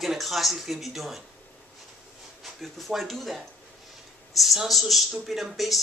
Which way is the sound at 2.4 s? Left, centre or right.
Centre.